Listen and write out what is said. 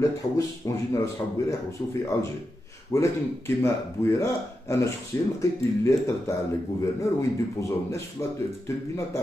تحوس en général صحاب بويره يحوسوا في Alger، ولكن كيما بويره أنا شخصيا لقيت les lettres تاع ال gouverneur وين déposaو الناس في ال tribunal تاع.